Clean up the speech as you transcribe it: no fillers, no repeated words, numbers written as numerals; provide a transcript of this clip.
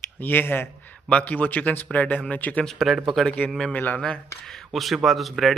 ये है। बाकी वो चिकन स्प्रेड है, हमने चिकन स्प्रेड पकड़ के इनमें मिलाना है। उसके बाद उस ब्रेड।